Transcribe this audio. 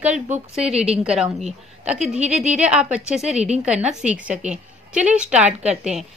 Book से reading कराऊंगी ताकि धीरे धीरे आप अच्छे से रीडिंग करना सीख सकें। चलिए स्टार्ट करते हैं।